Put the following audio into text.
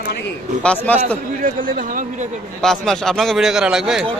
5 মাস তো, 5 মাস আপনাকে ভিডিও করা লাগবে।